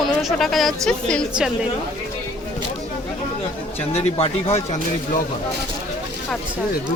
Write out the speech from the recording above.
1500 টাকা যাচ্ছে silk Chanderi. Chanderi batik হয়, চান্দেরি ব্লক হয়। আচ্ছা। ঠিক আছে।